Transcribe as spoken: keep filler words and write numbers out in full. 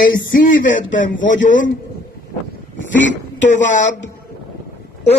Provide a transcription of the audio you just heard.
Szívedben vagyon, vidd tovább.